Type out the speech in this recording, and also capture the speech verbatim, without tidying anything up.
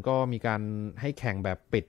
ก็มีการให้แข่งแบบปิด